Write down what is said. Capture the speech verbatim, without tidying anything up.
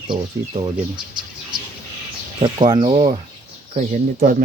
โตสี่โตอยู่นี่ แต่ก่อนโอ้เคยเห็นอยู่ตัว